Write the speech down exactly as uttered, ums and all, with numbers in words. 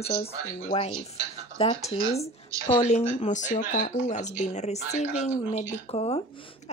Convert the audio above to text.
Wife, that is Pauline Musyoka, who has been receiving medical.